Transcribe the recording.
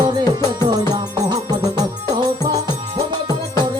করেছে দয়া মোহাম্মদ মুস্তফা, ভবে পার।